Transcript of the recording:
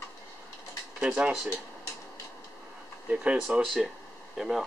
可以这样写，也可以手写，有没有？